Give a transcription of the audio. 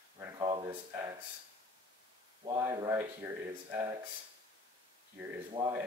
We're going to call this x, y, right? Here is x, here is y.